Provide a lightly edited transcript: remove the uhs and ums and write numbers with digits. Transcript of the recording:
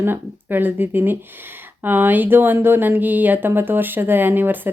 ಕಳೆದಿದ್ದೀನಿ. ಇದು ಒಂದು ನನಗೆ ಈ 19 ವರ್ಷದ ಆ್ಯನಿವರ್ಸರಿ.